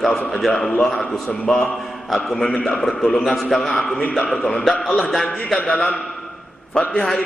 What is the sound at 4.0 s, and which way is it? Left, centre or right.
Speech, left.